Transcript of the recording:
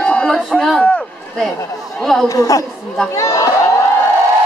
불러주시면 네, 올라오도록 하겠습니다.